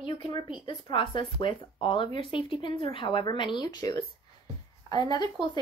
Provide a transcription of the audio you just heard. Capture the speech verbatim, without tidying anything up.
You can repeat this process with all of your safety pins or however many you choose. Another cool thing